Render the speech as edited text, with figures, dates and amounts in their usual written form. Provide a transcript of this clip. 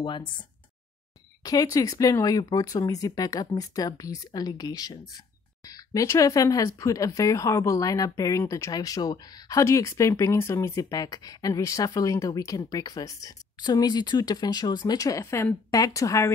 Once. Care to explain why you brought Somizi back up Mr. Abuse allegations? Metro FM has put a very horrible lineup bearing the drive show. How do you explain bringing Somizi back and reshuffling the weekend breakfast? Somizi, two different shows. Metro FM back to hiring.